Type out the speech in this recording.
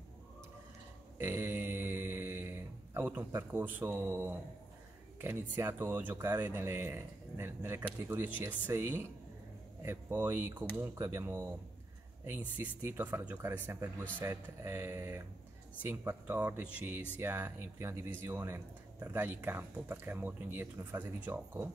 E ha avuto un percorso che ha iniziato a giocare nelle categorie CSI e poi comunque abbiamo insistito a far giocare sempre due set, sia in 14 sia in prima divisione, per dargli campo perché è molto indietro in fase di gioco.